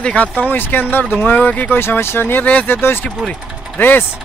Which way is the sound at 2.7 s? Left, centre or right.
Left.